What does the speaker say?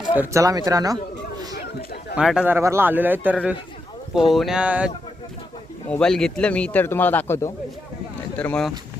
तर चला मित्रांनो, मराठा दरबारला आलेलो आहे. तर पोहण्या मोबाईल घेतलं मी, तर तुम्हाला दाखवतो, तर मग.